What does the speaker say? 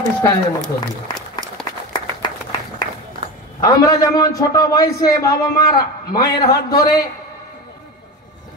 প্রতিষ্ঠানের মধ্য দিয়ে। আমরা যেমন ছোট বয়সে বাবা মায়ের হাত ধরে।